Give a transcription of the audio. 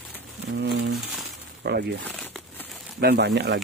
Apa lagi ya? Dan banyak lagi.